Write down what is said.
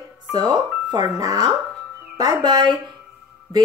So for now, bye bye.